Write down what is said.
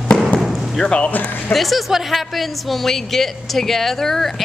Your fault. This is what happens when we get together.